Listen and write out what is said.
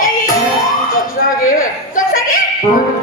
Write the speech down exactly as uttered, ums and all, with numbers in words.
ಸೊಗಸಾಗಿ. ಸೊಗ್ಸಾಗಿ.